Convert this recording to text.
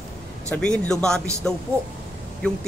Sabihin, lumabis daw po yung